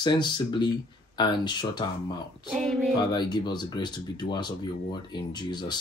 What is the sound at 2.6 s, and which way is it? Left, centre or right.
Child singing, centre.